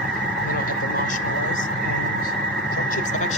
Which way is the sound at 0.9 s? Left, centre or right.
Left.